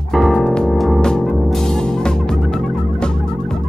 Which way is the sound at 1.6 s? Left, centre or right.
Centre.